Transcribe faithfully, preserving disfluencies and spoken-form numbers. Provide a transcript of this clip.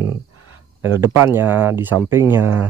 Fender depannya, di sampingnya.